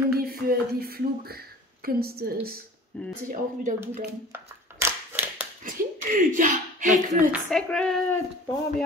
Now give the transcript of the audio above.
Die für die Flugkünste ist. Hört sich auch wieder gut an. Ja, Hagrid! Hagrid! Boah, wir